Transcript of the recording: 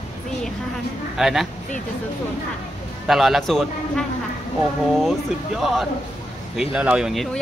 4ค่ะ อะไรนะ 4.00 ค่ะ ตลอดหลักสูตร ใช่ค่ะ โอ้โห สุดยอด เฮ้ย แล้วเราอย่างนี้